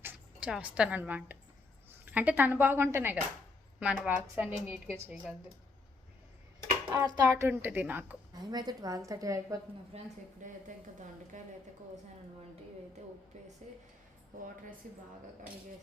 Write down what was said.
చేస్తానన్నమాట. అంటే తను బాగుంటేనే కదా మన వర్క్స్ అన్నీ నీట్గా చేయగలదు, ఆ థాట్ ఉంటుంది నాకు. టైం అయితే 12:30 అయిపోతుంది ఫ్రెండ్స్. ఇప్పుడైతే ఇంకా దొండకాయలు అయితే కోసాను అనమాట. ఇవైతే ఉప్పు వేసి వాటర్ వేసి బాగా కడిగేసి.